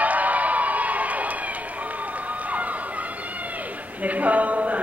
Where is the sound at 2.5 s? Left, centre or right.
Right.